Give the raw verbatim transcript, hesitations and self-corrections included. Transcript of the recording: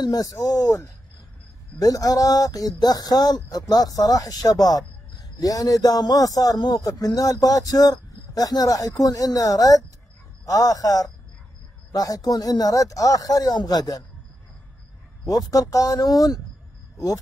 مسؤول بالعراق يتدخل إطلاق سراح الشباب، لأن إذا ما صار موقف من الباكر إحنا راح يكون لنا رد آخر، راح يكون لنا رد آخر يوم غدا وفق القانون. وفق.